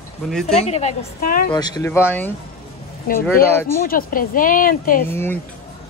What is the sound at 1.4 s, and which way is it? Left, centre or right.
Speech, centre.